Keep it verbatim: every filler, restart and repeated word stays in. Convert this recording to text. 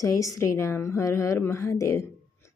Jay Shri Ram, Har Har Mahadev.